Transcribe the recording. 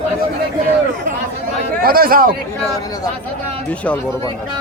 বিশাল বড় পাঙ্গাস।